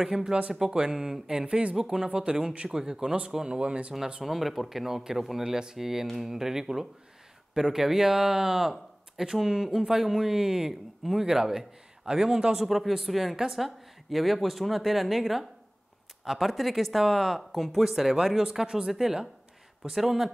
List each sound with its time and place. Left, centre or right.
0.0 s speech: centre
4.2 s speech: centre
12.6 s speech: centre